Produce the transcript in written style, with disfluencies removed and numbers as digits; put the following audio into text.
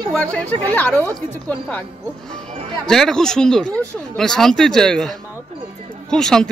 কুয়াশা এসে গেলে আরো কিছুক্ষণ থাকবো। জায়গাটা খুব সুন্দর, মানে শান্তির জায়গা, খুব শান্তি।